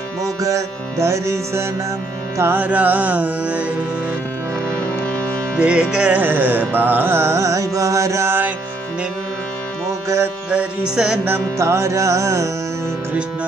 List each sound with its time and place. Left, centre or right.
0.2 s music: right
2.5 s music: right
5.6 s music: centre
6.1 s carnatic music: right
10.0 s music: right
10.5 s music: centre
11.5 s music: right